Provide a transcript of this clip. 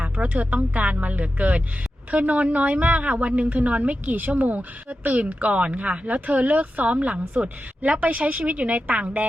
เพราะเธอต้องการมันเหลือเกิน เธอนอนน้อยมากค่ะ วันหนึ่งเธอนอนไม่กี่ชั่วโมง เธอตื่นก่อนค่ะ แล้วเธอเลิกซ้อมหลังสุด แล้วไปใช้ชีวิตอยู่ในต่างแด